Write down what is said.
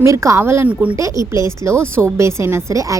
మీరు కావాలనుకుంటే ఈ ప్లేస్లో సోప్ బేస్ అయినా సరే యాడ్.